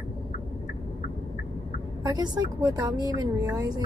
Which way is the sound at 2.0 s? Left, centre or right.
Centre.